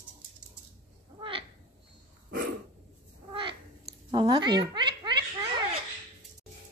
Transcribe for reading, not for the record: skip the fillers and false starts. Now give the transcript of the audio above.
I love you.